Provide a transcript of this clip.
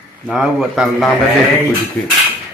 നാവ് തള്ളാമ്പല്ലേക്ക് പിടിക്ക്.